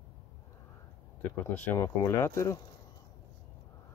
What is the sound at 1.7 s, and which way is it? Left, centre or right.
Speech, left.